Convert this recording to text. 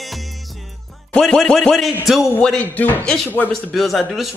What it do, what it do? It's your boy, Mr. Bills. I do this.